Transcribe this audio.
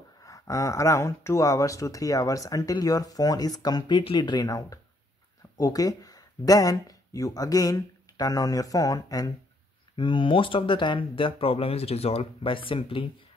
around 2 hours to 3 hours until your phone is completely drained out. Okay, then you again turn on your phone, and most of the time the problem is resolved by simply